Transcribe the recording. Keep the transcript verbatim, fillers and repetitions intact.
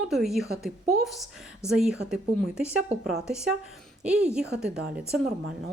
Їхати повз, заїхати помитися, попратися і їхати далі. Це нормально.